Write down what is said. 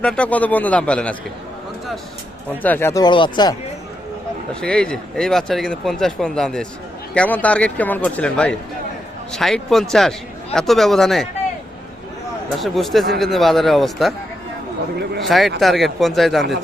আপনারটা কত পর্যন্ত দাম পেলেন আজকে? 50। এত বড় বাচ্চা দর্শক, এই যে এই বাচ্চাটি কিন্তু 50 পর্যন্ত দাম দিয়েছে। কেমন টার্গেট কেমন করছিলেন ভাই? 60-50, এত ব্যবধানে। দর্শক বুঝতেছেন কিন্তু বাজারের অবস্থা। 60 টার্গেট, 50 দাম দিচ্ছে।